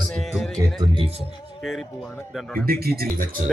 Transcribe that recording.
2K24. കയറി പോവാണ്. ഇതുണ്ടോ? ഇടുക്കി ജില്ല വെച്ച്.